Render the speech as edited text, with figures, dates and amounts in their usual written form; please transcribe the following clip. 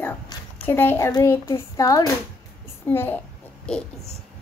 Today I read the story. Its name is.